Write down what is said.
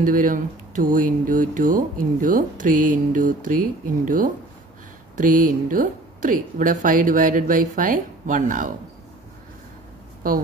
എന്ത് വരും? 2 into 2 into 3 into 3 into 3 into 3. ഇവിടെ 5 divided by 5 1 ആവും. അപ്പോൾ.